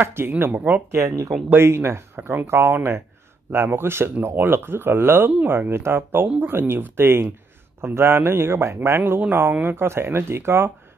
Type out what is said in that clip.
Phát triển được một blockchain như con Pi nè hoặc con Core nè là một cái sự nỗ lực rất là lớn và người ta tốn rất là nhiều tiền. Thành ra nếu như các bạn bán lúa non, có thể nó chỉ có.